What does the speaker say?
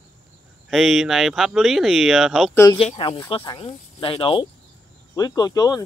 Thì này pháp lý thì thổ cư giấy hồng có sẵn đầy đủ. Quý cô chú anh.